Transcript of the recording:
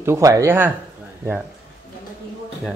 Chú khỏe chứ ha? Dạ. Dạ.